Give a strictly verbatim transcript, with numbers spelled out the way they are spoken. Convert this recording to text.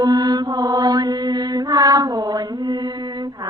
มพล พหล